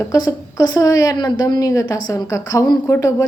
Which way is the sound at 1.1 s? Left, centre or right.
Left.